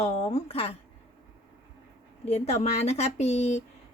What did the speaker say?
2ค่ะ เหรียญต่อมานะคะ ปี